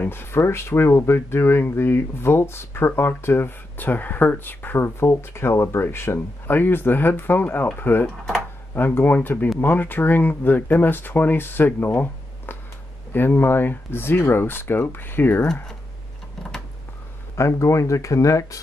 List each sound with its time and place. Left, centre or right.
0.0 s speech: left
17.4 s speech: left